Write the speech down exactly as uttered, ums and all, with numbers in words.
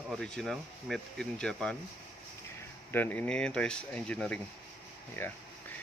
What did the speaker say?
Original made in Japan, dan ini Toys Engineering ya.